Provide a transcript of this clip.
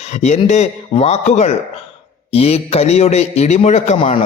എന്റെ വാക്കുകൾ ഈ കലിയുടെ ഇടിമുഴക്കമാണ്.